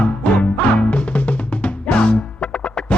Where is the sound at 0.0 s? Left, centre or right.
Left.